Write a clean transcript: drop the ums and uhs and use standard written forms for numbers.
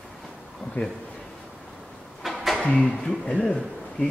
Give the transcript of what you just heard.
Okay. Die Duelle gegen